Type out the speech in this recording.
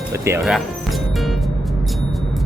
ก๋วยเตี๋ยวครับ